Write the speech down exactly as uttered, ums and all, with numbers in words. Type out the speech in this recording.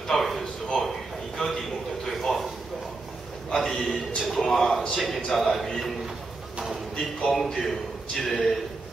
道员的时候与尼哥底母的对话。啊，伫这段圣经节内面有咧讲著这个。